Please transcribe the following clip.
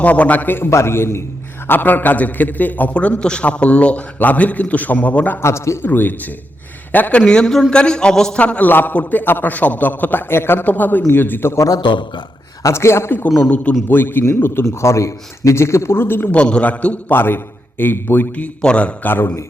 সম্ভাবনাকে বাড়িয়ে নিন। আপনার কাজের ক্ষেত্রে অফুরন্ত সাফল্য লাভের কিন্তু সম্ভাবনা আজকে রয়েছে। একটা নিয়ন্ত্রণকারী অবস্থান লাভ করতে আপনার সব দক্ষতা একান্তভাবে নিয়োজিত করা দরকার। আজকে আপনি কোনো নতুন বই কিনে নতুন ঘরে নিজেকে পুরোদিন বন্ধ রাখতেও পারেন এই বইটি পড়ার কারণে।